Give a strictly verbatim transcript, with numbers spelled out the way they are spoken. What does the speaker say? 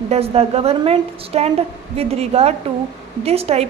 Does the government stand with regard to this type?